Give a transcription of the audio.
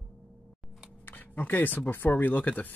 Okay, so before we look at the